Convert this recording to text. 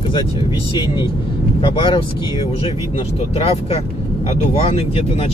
Сказать, весенний Хабаровский, уже видно, что травка, одуваны где-то.